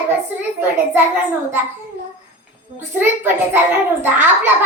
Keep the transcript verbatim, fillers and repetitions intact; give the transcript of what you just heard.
सुरळीतपणे चालला नव्हता सुरळीतपणे चालला नव्हता. आपला.